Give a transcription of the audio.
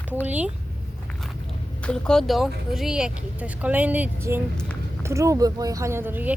Puli, tylko do Rijeki. To jest kolejny dzień próby pojechania do Rijeki.